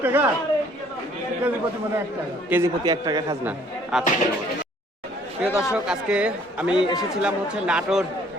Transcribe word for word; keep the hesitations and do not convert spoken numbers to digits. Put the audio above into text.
টাকা কেজি প্রতি মানে এক টাকা। কেজি প্রতি এক টাকা খাজনা। আচ্ছা, ধন্যবাদ। প্রিয় দর্শক, আজকে আমি এসেছিলাম হচ্ছে নাটোর।